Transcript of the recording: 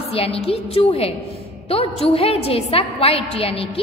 यानी कि चूहे, तो चूहे जैसा, क्वाइट यानी कि।